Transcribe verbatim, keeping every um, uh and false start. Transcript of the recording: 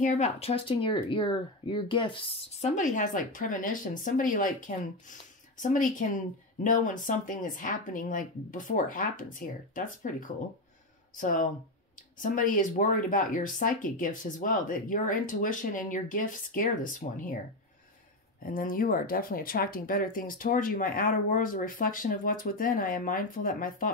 Here about trusting your, your, your gifts. Somebody has like premonition. Somebody like can, somebody can know when something is happening like before it happens here. That's pretty cool. So somebody is worried about your psychic gifts as well, that your intuition and your gifts scare this one here. And then you are definitely attracting better things towards you. My outer world is a reflection of what's within. I am mindful that my thoughts